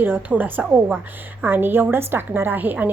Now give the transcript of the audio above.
थोडासा ओवा आणि एवढंच टाकणार आहे. आणि.